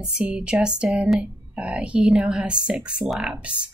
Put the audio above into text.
See Justin, he now has 6 laps.